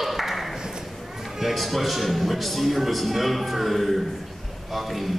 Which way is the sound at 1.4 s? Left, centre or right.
Centre.